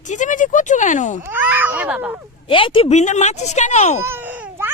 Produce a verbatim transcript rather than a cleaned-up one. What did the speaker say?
চেঁচামেচি করছো কেন? বাবা। এই তুই বৃন্দার মারছিস কেন?